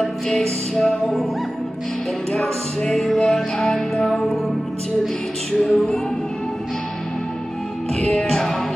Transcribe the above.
They sow, and I say what I know to be true. Yeah.